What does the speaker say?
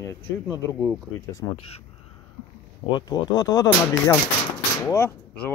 Чуть на другое укрытие смотришь. Вот, вот, вот, вот он, обезьянка. О, живой.